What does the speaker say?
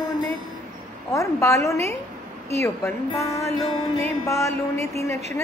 ने और बालों ने ई ओपन, बालों ने, बालों ने, तीन अक्षर।